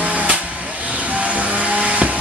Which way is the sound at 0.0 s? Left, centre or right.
Right.